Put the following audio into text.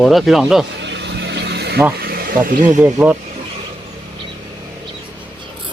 เด้อพี่น้องเด้อ เนาะแต่ทีนี้เลขรถ